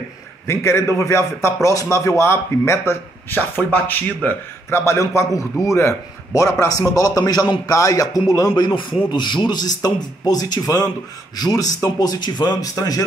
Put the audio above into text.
Vem querendo devolver, tá próximo da VWAP, meta já foi batida, trabalhando com a gordura. Bora pra cima, dólar também já não cai, acumulando aí no fundo, os juros estão positivando, estrangeiro.